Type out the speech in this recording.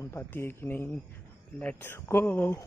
पाती है कि नहीं। Let's go.